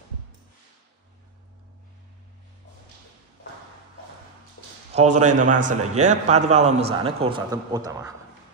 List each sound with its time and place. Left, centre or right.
4.9 s a man's voice: right